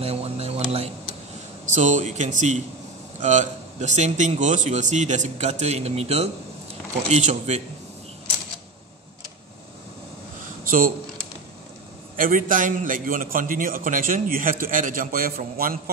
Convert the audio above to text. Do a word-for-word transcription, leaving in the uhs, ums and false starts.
Nine one nine one line. So you can see uh, the same thing goes. You will see there's a gutter in the middle for each of it. So every time like you wanna continue a connection, you have to add a jumper wire from one point.